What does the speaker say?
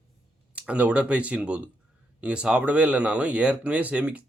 அந்த உடற்பயிற்சியின் போது நீங்கள் சாப்பிடவே இல்லைனாலும் ஏற்கனவே.